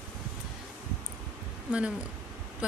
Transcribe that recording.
మనం.